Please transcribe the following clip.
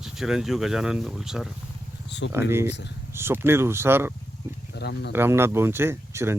चिरंजीव गजानन हुलसार आणि स्वप्नील हुलसार, रामनाथ रामनाथ भाऊंचे चिरंजीव.